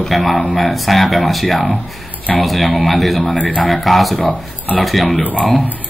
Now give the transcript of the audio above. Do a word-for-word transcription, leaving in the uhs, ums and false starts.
ဘယ်မှာတော့ဆိုင်ရဘယ်မှာရှိရအောင်ရန်ကုန်ဆိုရန်ကုန်မန္တလေးဆိုမန္တလေးဒါပေမဲ့ကားဆိုတော့အဲ့လောက်ထိအောင်မလိုပါဘူး။